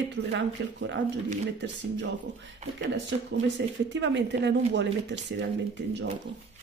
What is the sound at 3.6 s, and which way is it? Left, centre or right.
Speech, right.